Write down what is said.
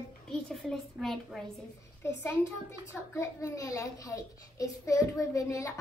Beautifulest red roses. The centre of the chocolate vanilla cake is filled with vanilla.